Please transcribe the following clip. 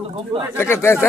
Te.